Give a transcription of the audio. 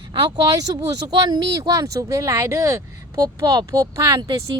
เอาขอให้สุผู้สุคนมีความสุขหลายๆเด้อพบพ้อพบผ่านแต่สิ่ง